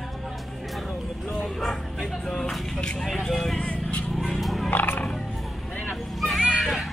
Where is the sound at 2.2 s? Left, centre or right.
Centre.